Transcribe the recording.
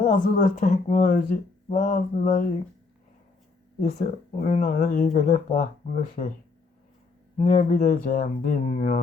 Bazıları teknoloji, bazıları ise oyunlarla ilgili farklı şey. Ne bileceğim bilmiyorum.